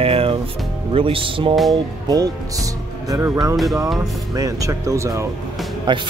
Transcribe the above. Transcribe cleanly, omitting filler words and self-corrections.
Have really small bolts that are rounded off. Man, check those out. I